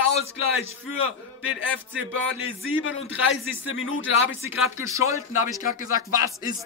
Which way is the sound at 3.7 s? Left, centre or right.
Left.